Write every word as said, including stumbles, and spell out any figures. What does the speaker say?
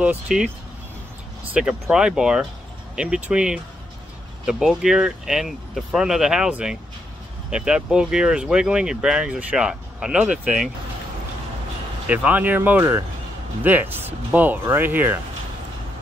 Those teeth, stick a pry bar in between the bull gear and the front of the housing. If that bull gear is wiggling, your bearings are shot. Another thing, if on your motor, this bolt right here